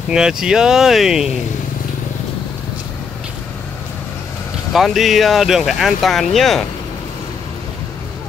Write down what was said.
Nghề chị ơi, con đi đường phải an toàn nhá.